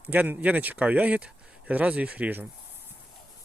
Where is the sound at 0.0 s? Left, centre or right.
Right.